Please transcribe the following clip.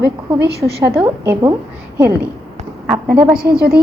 খুবই সুস্বাদু এবং হেলদি। আপনাদের বাসায় যদি